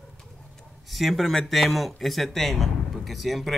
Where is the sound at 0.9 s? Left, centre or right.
Centre.